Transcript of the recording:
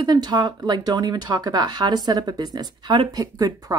Of them don't even talk about how to set up a business, how to pick good products.